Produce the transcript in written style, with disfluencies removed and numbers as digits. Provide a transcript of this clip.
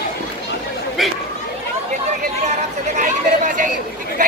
खेलती रहे, आराम से देख, आएगी तेरे पास आएगी।